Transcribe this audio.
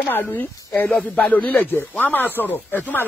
Màálù yín ẹ lọ fi balẹ̀ onílẹ̀ jẹ́, wọ́n á máa sọ̀rọ̀ ẹ̀ tún máa.